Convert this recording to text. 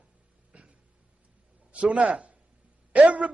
So now, everybody.